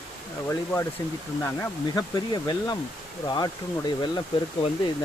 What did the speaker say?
வழிபாடு செஞ்சிட்டு இருந்தாங்க. மிகப்பெரிய வெள்ளம், ஒரு ஆற்றினுடைய வெள்ளம் பெருக்கு வந்து இந்த